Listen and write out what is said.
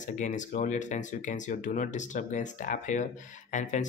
Again scroll it friends, you can see your do not disturb guys, tap here, and friends.